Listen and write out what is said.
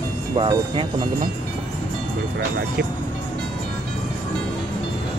Bautnya teman-teman berukuran lancip.